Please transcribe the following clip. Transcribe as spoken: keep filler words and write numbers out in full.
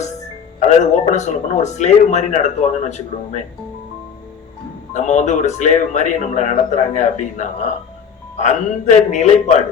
அதாவது ஓப்பனா சொல்ல போனா ஒரு ஸ்லேவ் மாதிரி நடத்துவாங்கன்னு வச்சுக்கிடுவோமே. நம்ம வந்து ஒரு ஸ்லேவ் மாதிரி நம்மளை நடத்துறாங்க அப்படின்னா அந்த நிலைப்பாடு.